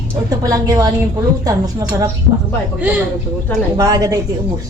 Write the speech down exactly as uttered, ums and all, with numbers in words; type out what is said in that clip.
Ito palang gawa niyo yung pulutan, mas masarap pa. Abay, pag ito ng pulutan ay. Baga da ito ubos.